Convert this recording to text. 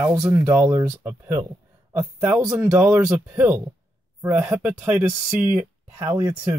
$1,000 a pill. $1,000 a pill for a hepatitis C palliative.